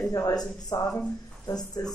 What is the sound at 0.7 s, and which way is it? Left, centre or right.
Speech, left.